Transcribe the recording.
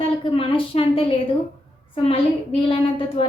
వాళ్ళకి మనశ్శాంతే లేదు. సో మళ్ళీ వీలైనంత త్వరగా.